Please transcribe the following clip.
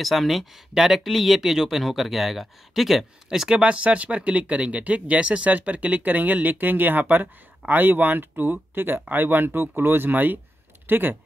सामने डायरेक्टली ये page open होकर के आएगा, ठीक है। इसके बाद सर्च पर क्लिक करेंगे, ठीक। जैसे सर्च पर क्लिक करेंगे लिखेंगे यहाँ पर I want to, ठीक है, I want to close my, ठीक है।